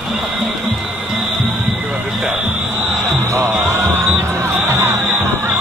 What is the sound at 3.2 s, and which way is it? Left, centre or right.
Music, right.